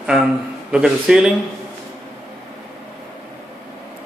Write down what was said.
And look at the ceiling.